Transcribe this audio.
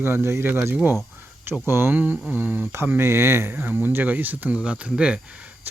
이제 이래가지고 조금 판매에 문제가 있었던 것 같은데.